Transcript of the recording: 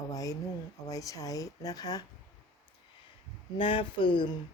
เอาไว้นุ่งเอาไว้ใช้นะคะ หน้าฟืม